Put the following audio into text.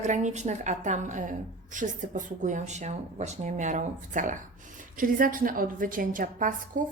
Zagranicznych, a tam wszyscy posługują się właśnie miarą w calach. Czyli zacznę od wycięcia pasków.